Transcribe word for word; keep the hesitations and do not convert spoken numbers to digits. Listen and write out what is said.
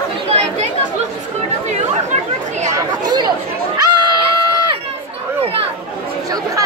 Maar ik denk als Lochem scoort dat er heel erg hard wordt gejaagd. Ah! Zo te gaan.